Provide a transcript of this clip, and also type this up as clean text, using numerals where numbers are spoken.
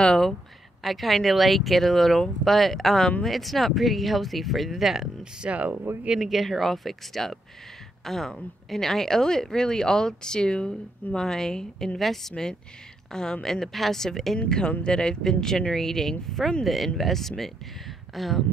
I kind of like it a little, but it's not pretty healthy for them. So we're going to get her all fixed up. And I owe it really all to my investment and the passive income that I've been generating from the investment.